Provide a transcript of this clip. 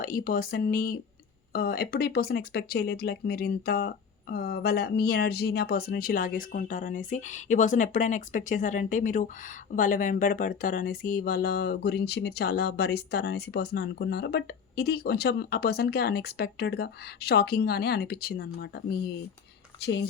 ఈ పర్సన్ని ఎప్పుడు ఈ పర్సన్ ఎక్స్పెక్ట్ చేయలేదు. లైక్ మీరు ఇంత వాళ్ళ మీ ఎనర్జీని ఆ పర్సన్ నుంచి లాగేసుకుంటారనేసి. ఈ పర్సన్ ఎప్పుడైనా ఎక్స్పెక్ట్ చేశారంటే మీరు వాళ్ళ వెంబడి పడతారనేసి, వాళ్ళ గురించి మీరు చాలా భరిస్తారనేసి పర్సన్ అనుకున్నారు. బట్ ఇది కొంచెం ఆ పర్సన్కి అన్ఎక్స్పెక్టెడ్గా, షాకింగ్గానే అనిపించిందనమాట మీ చేంజ్.